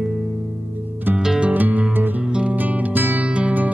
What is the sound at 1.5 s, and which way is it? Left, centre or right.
Music, right.